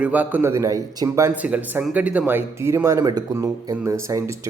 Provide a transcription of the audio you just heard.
ഒഴിവാക്കുന്നതിനായി ചിമ്പാൻസികൾ സംഘടിതമായി തീരുമാനമെടുക്കുന്നു എന്ന് സയന്റിസ്റ്റുകൾ.